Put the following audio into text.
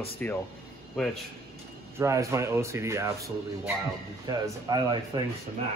Steel, which drives my OCD absolutely wild because I like things to match.